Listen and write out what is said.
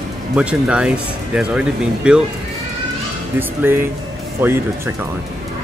Merchandise that's already been built, display for you to check out on.